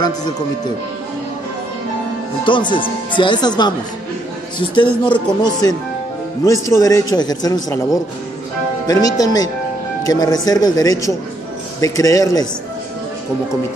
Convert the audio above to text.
Del comité. Entonces, si a esas vamos, si ustedes no reconocen nuestro derecho a ejercer nuestra labor, permítanme que me reserve el derecho de creerles como comité.